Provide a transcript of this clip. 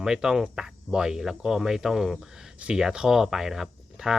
ไม่ต้องตัดบ่อยแล้วก็ไม่ต้องเสียท่อไปนะครับ ถ้า